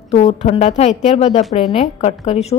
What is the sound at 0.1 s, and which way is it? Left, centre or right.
A woman's voice, left.